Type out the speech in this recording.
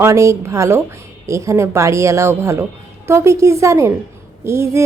অনেক ভালো, এখানে বাড়িওয়ালাও ভালো। তবে কি জানেন, এই যে